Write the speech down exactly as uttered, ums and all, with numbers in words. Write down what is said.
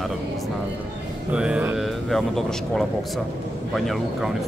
Naravno da zna. To je veoma dobra škola boksa, Banja Luka, oni.